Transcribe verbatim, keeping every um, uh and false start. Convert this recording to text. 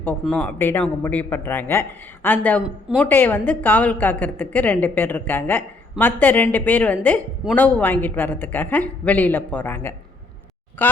போகணும் அப்படின்னு அவங்க முடிவு பண்ணுறாங்க. அந்த மூட்டையை வந்து காவல் காக்கிறதுக்கு ரெண்டு பேர் இருக்காங்க. மற்ற ரெண்டு பேர் வந்து உணவு வாங்கிட்டு வர்றதுக்காக வெளியில் போகிறாங்க.